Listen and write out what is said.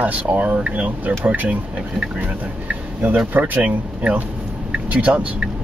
S are, you know, they're approaching, actually green right there, you know, they're approaching, you know, 2 tons.